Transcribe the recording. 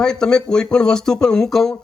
ભાઈ, તમે કોઈ પણ વસ્તુ પર હું કહું.